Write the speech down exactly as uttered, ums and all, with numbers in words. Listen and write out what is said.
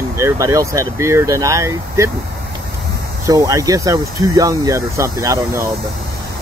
Everybody else had a beard and I didn't. So I guess I was too young yet or something. I don't know. But.